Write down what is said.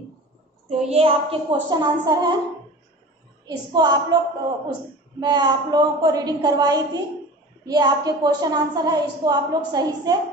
तो ये आपके क्वेश्चन आंसर हैं। इसको आप लोग मैं आप लोगों को रीडिंग करवाई थी। ये आपके क्वेश्चन आंसर है, इसको आप लोग सही से।